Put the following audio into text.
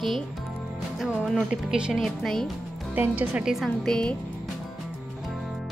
की नोटिफिकेशन येत नाही, त्यांच्यासाठी सांगते.